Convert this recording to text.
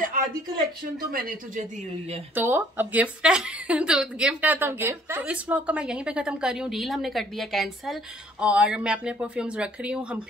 आधी कलेक्शन तो मैंने तुझे दी हुई है। तो अब गिफ्ट है, तो गिफ्ट है तो गिफ्ट है। तो इस व्लॉग को मैं यहीं पे खत्म कर रही हूँ। डील हमने कर दिया कैंसिल और मैं अपने परफ्यूम्स रख रही हूँ। हम।